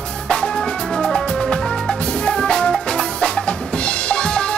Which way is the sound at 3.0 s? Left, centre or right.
Left.